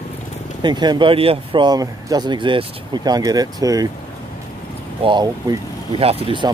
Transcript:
In Cambodia, from doesn't exist, we can't get it, to, well, we have to do something.